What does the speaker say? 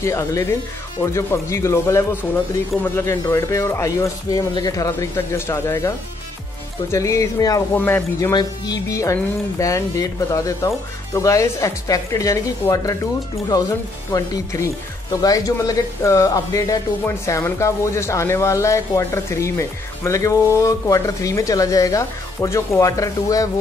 के अगले दिन। और जो PUBG global है वो 16 तारीख को मतलब कि एंड्रॉयड पे और iOS पे मतलब कि 18 तारीख तक जस्ट आ जाएगा। तो चलिए इसमें आपको मैं BGMI की भी अनबैन डेट बता देता हूँ। तो गाइस एक्सपेक्टेड यानी कि Q2 2023। तो गाइस जो मतलब कि अपडेट है 2.7 का वो जस्ट आने वाला है Q3 में, मतलब कि वो Q3 में चला जाएगा। और जो Q2 है वो